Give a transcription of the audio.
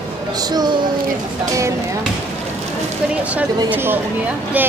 So, I'm going to get something to eat,